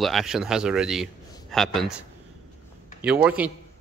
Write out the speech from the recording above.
The action has already happened. You're working.